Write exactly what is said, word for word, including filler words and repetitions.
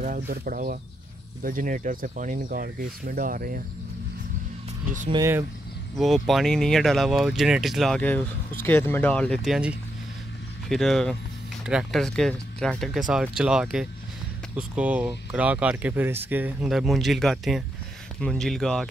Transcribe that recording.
उधर पड़ा हुआ, उधर जनरेटर से पानी निकाल के इसमें डाल रहे हैं। जिसमें वो पानी नहीं है डाला हुआ, जनरेटर चला के उस खेत में डाल लेते हैं जी। फिर ट्रैक्टर के ट्रैक्टर के साथ चला के उसको करा करके फिर इसके अंदर मुंजी लगाते हैं। मुंजी लगा के।